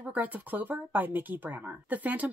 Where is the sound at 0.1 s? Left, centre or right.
Right.